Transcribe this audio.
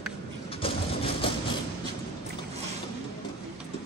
(no speech)